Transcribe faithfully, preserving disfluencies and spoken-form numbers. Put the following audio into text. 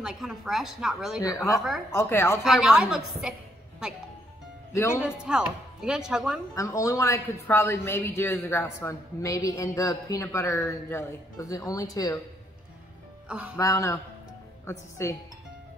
Like kind of fresh, not really, but Here, whatever. I'll, okay, I'll try one. And now I look sick. Like, you can The only, just tell. You gonna chug one? I'm only one I could probably maybe do is the grass one. Maybe in the peanut butter and jelly. Those are the only two. Oh. But I don't know. Let's just see.